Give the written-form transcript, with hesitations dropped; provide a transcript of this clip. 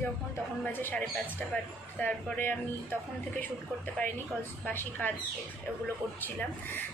যখন তখন বাজে 5:30, বাট তারপরে আমি তখন থেকে শ্যুট করতে পারিনি, কজ বাসি কাজ ওগুলো করছিলাম।